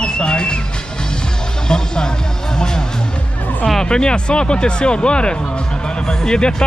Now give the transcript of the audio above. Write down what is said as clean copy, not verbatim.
No site. Só no site. Amanhã. A premiação aconteceu agora e detalhe.